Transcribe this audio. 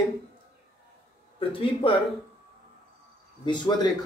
पृथ्वी पर विषुवत रेखा।